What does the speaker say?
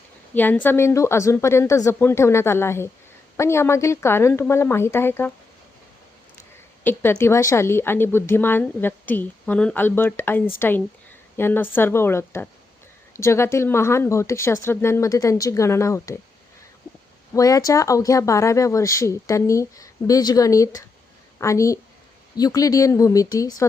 यांचा मेंदू अजूनपर्यंत जपून ठेवण्यात आला आहे. पण यामागील कारण तुम्हाला माहीत आहे का? एक प्रतिभाशाली आणि बुद्धिमान व्यक्ती म्हणून अल्बर्ट आईन्स्टाईन यांना सर्व ओळखतात. जगातील महान भौतिकशास्त्रज्ञांमध्ये त्यांची गणना होते. वयाच्या अवघ्या 12व्या वर्षी त्यांनी बीजगणित आणि युक्लिडियन भूमिती.